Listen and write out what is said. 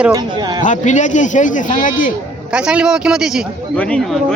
हा, पिल्याचे शेळीचे सांगा की. काय सांगली बाबा किंमत याची?